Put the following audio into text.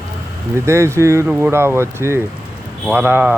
విదేశీయులు కూడా వచ్చి మన.